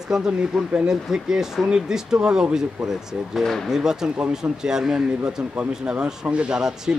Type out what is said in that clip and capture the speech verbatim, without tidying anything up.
কান্ত নিপুণ panel থেকে সুনির্দিষ্টভাবে অভিযোগ করেছে যে নির্বাচন কমিশন চেয়ারম্যান, নির্বাচন কমিশন এবং সঙ্গে যারা ছিল।